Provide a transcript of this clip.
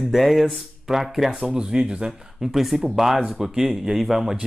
Ideias para a criação dos vídeos, né? Um princípio básico aqui, e aí vai uma dica.